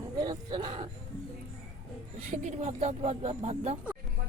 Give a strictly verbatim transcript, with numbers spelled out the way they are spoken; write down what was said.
বেরোচ্ছে না। শিগগির ভাত দাও, ভাত দাও, ভাত দাও।